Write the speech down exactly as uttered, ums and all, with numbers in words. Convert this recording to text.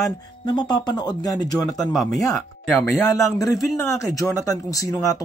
Na mapapanood nga ni Jonathan mamaya. Maya maya lang, nireveal na nga kay Jonathan kung sino nga tong